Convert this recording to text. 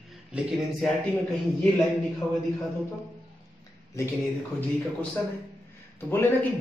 लेकिन एनसीईआरटी में कहीं ये लाइन लिखा हुआ दिखा दो तो, लेकिन ये देखो जेई का क्वेश्चन है, तो बोले ना कि।